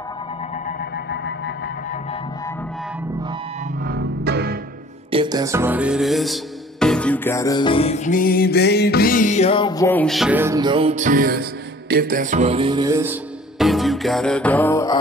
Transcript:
If that's what it is, if you gotta leave me, baby, I won't shed no tears. If that's what it is, if you gotta go.